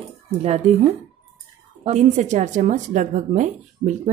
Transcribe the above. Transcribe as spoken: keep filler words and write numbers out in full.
मिला दी हूँ और तीन से चार चम्मच लगभग मैं मिल्क।